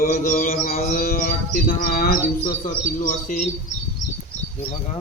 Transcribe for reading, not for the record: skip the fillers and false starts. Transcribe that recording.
जवळजवळ हा 8 ते 10 दिवसाचा पिल्लू असेल. हे बघा.